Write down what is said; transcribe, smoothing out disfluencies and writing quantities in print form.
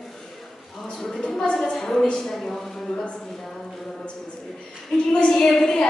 아, 저렇게 통바지가 잘 어울리시다니요. 정말 놀랍습니다. 놀라운 멋진 모습을. 우리 김건 씨, 예, 무대에.